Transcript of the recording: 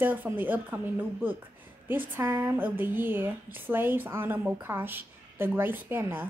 From the upcoming new book. This time of the year, slaves honor Mokosh, the great spinner.